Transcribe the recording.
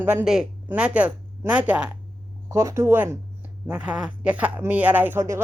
วันเด็กน่าจะ ครบถ้วนนะคะจะมีอะไรเขาก็